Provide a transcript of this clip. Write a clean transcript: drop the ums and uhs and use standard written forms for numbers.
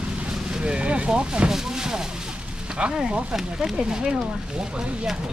还有果粉的鸡腿。啊？果粉的鸡腿。这几号啊？果粉。